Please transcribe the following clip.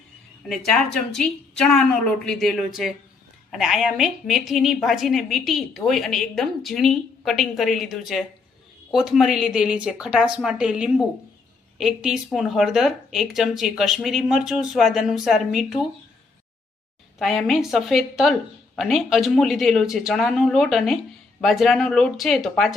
અને 4 ચમચી ચણાનો લોટ લીધેલો છે. અને અહીંયા મેં મેથીની ભાજીને બીટી, ધોઈ અને એકદમ ઝીણી કટિંગ કરી લીધું છે. કોથમરી લીધેલી છે, ખટાશ માટે લીંબુ, 1 ટીસ્પૂન હળદર, 1 ચમચી કશ્મીરી મરચું, સ્વાદ અનુસાર મીઠું. તો અહીંયા મેં સફેદ તલ અને અજમો લીધેલો છે. ચણાનો લોટ અને બાજરાનો લોટ છે, તો 5.